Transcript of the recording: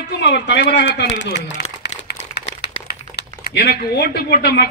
அவர் தலைவராகத்தான் இருந்து வருகிறார். எனக்கு ஓட்டு போட்ட